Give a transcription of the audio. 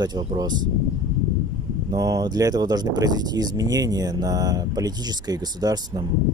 Вопрос. Но для этого должны произойти изменения на политическом и государственном.